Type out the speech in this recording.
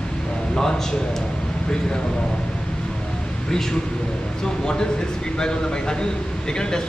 Launch pre-shoot. So what is his feedback on the bike? Have you taken a test?